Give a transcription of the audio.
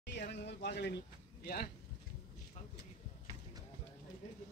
இறங்கும் போது பார்க்கல நீ. ஏன்?